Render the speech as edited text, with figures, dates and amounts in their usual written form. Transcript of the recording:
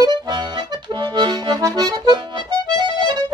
(no speech)